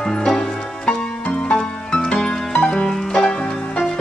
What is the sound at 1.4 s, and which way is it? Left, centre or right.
Music, centre.